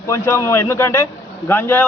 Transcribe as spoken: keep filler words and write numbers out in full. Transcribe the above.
కొంచెం, ఎందుకంటే గంజాయి.